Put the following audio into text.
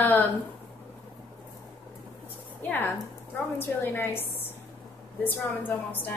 Yeah, ramen's really nice. This ramen's almost done.